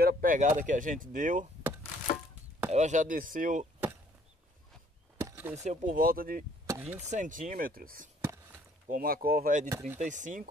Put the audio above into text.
Primeira pegada que a gente deu, ela já desceu por volta de 20 centímetros. Como a cova é de 35.